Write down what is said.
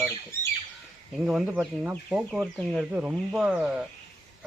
இருக்குது. இங்கே வந்து பார்த்திங்கன்னா போக்குவரத்துங்கிறது ரொம்ப.